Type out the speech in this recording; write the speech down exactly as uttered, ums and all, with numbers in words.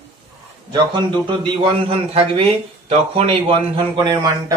যখন দুটো দ্বিবন্ধন থাকবে তখন এই বন্ধন কোণের মানটা।